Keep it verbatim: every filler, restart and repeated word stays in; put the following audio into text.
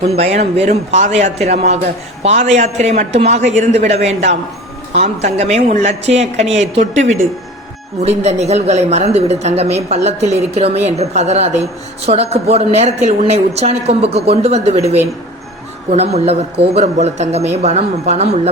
உன் பயணம் வெறும் பாத யாத்திரமாக பாத யாத்திரை மட்டுமாக இருந்துவிட வேண்டாம். ஆம் தங்கமே, உன் லட்சிய கனியை தொட்டுவிடு. முடிந்த நிகழ்வுகளை மறந்துவிடு தங்கமே. பள்ளத்தில் இருக்கிறோமே என்று பதறாதே. சொடக்கு போடும் நேரத்தில் உன்னை உச்சாணி கொம்புக்கு கொண்டு வந்து விடுவேன். குணம் உள்ளவர் கோபுரம் போல தங்கமே. பணம் பணம் உள்ள.